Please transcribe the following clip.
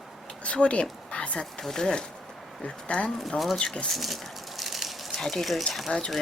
소림 마사토를 일단 넣어 주겠습니다. 자리를 잡아줘야.